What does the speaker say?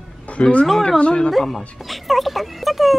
굴 놀러 올 만한데? 삼겹살에다 맛있겠다.